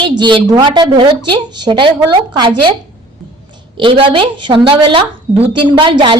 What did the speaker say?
যে ধোঁয়াটা বেরোচ্ছে সেটাই হলো কাজের। এইভাবে সন্ধ্যাবেলা 2-3 বার।